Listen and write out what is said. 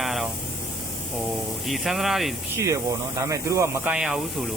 တော့ဟိုဒီဆန်းစရာတွေရှိတယ်ပေါ့နော်ဒါပေမဲ့သူတို့ကမကန်ရဘူးဆိုလို့။